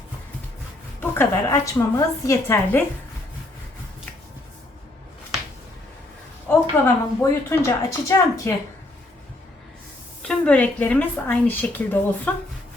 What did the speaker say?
Bu kadar açmamız yeterli. Oklavamın boyutunca açacağım ki tüm böreklerimiz aynı şekilde olsun.